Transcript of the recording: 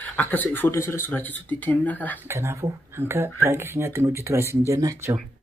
Akka foddaa sirra sodaachisutti itti himna. Kanaafuu hanga piraankii keenyaatti nu hojii tura isin jenna. Ciao.